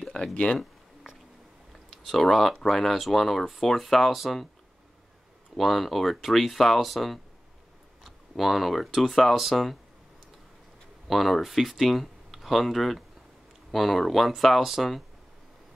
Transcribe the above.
Again. So right now it's 1 over 4,000, 1 over 3,000, 1 over 2,000, 1 over 1,500, 1 over 1,000.